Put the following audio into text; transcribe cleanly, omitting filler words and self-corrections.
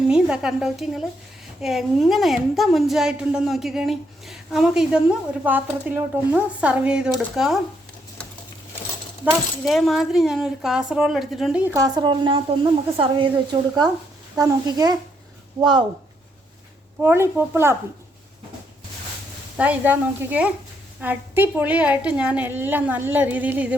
മീൻ ഇതാ കണ്ടോക്കി നിങ്ങൾ എങ്ങനെ എന്താ മുഞ്ചായിട്ടുണ്ടെന്ന് നോക്കിക്കേണി. നമുക്ക് ഇതൊന്ന് ഒരു പാത്രത്തിലോട്ടൊന്ന് സെർവ് ചെയ്ത് കൊടുക്കാം. ഇതാ ഇതേമാതിരി ഞാനൊരു കാസറോൾ എടുത്തിട്ടുണ്ട്. ഈ കാസറോളിനകത്തൊന്ന് നമുക്ക് സെർവ് ചെയ്ത് വെച്ച് കൊടുക്കാം. ഇതാ നോക്കിക്കേ, വാവ്, പോളി പോപ്പിളാപ്പി. ഇതാ നോക്കിക്കേ, അടിപൊളിയായിട്ട് ഞാൻ എല്ലാം നല്ല രീതിയിൽ ഇത്.